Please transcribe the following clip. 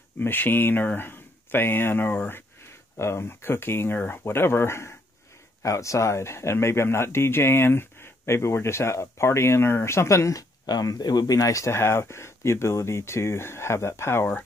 machine or fan or cooking or whatever outside. And maybe I'm not DJing, maybe we're just out partying or something. It would be nice to have the ability to have that power.